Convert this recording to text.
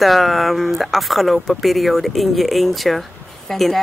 de afgelopen periode in je eentje in